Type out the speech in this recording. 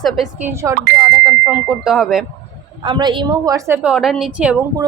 হোয়াটসঅ্যাপে স্ক্রিনশট দিয়ে order confirm করতে হবে। আমরা ইমো হোয়াটসঅ্যাপে অর্ডার নিচ্ছি এবং পুরো।